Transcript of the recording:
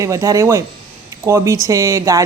વધારે હોય, કોબી છે.